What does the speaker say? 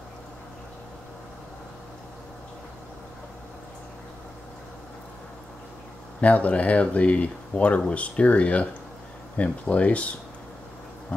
Now that I have the water wisteria in place,